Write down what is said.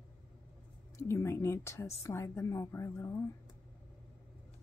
You might need to slide them over a little.